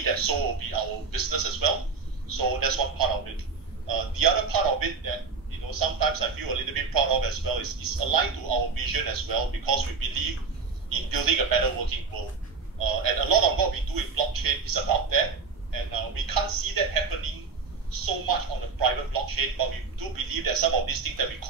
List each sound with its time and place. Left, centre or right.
0.0 s a man's voice: right
18.8 s a man's voice: right